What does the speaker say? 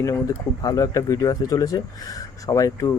দিনের মধ্যে খুব ভালো একটা ভিডিও আসতে চলেছে, সবাই একটু।